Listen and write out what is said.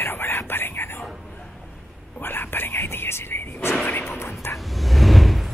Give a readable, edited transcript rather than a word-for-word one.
Pero wala pa rin idea si Lady kung saan kami pupunta.